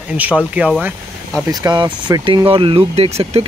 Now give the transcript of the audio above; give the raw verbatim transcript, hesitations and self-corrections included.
Install किया हुआ है। आप इसका फिटिंग और लुक देख सकते हो।